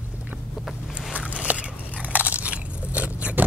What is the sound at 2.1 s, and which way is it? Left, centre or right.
Crunch, right.